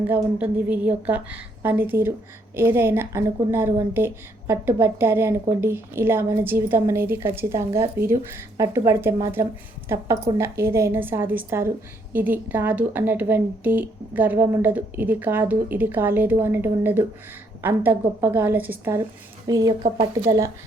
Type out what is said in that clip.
ఉంటుంది వీరి యొక్క పనితీరు. ఏదైనా అనుకున్నారు అంటే పట్టుబట్టారే అనుకోండి, ఇలా మన జీవితం అనేది ఖచ్చితంగా వీరు పట్టుబడితే మాత్రం తప్పకుండా ఏదైనా సాధిస్తారు. ఇది రాదు అన్నటువంటి గర్వం ఉండదు. ఇది కాదు, ఇది కాలేదు అన్నట్టు ఉండదు. అంత గొప్పగా ఆలోచిస్తారు. వీరి యొక్క పట్టుదల.